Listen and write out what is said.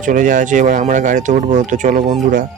চলে যাওয়া আছে, এবার আমরা গাড়িতে উঠবো। তো চলো বন্ধুরা।